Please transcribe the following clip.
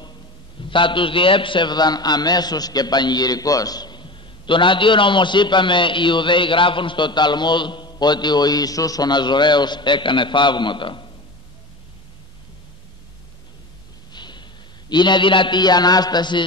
Θα τους διέψευδαν αμέσως και πανηγυρικώς. Τουναντίον όμως είπαμε, οι Ιουδαίοι γράφουν στο Ταλμούδ ότι ο Ιησούς ο Ναζωραίος έκανε θαύματα. Είναι δυνατή η Ανάσταση.